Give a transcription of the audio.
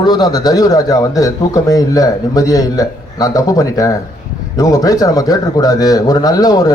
முழுவதும் அந்த தரியு ராஜா வந்து தூக்கமே இல்லை, நிம்மதியே இல்லை. நான் தப்பு பண்ணிட்டேன், இவங்க பேச்சை நம்ம கேட்டுக்கூடாது, ஒரு நல்ல ஒரு